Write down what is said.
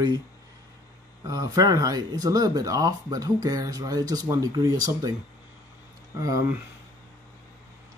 Fahrenheit. It's a little bit off, but who cares, right? It's just 1 degree or something.